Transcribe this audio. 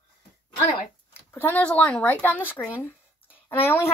Anyway, pretend there's a line right down the screen, and I only